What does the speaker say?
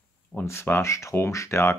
Und zwar Stromstärke.